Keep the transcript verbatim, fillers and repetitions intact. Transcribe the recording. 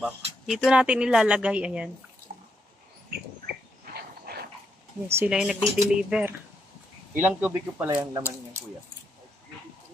Dito natin ilalagay, ayan. Ayan, sila yung nagdi-deliver. Ilang kubiko pala yung laman niyan, kuya?